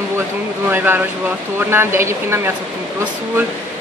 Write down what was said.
Voltunk Dunaújvárosban a tornán, de egyébként nem játszottunk rosszul.